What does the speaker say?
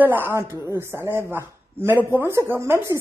Là, entre eux, ça les va. Mais le problème, c'est que même si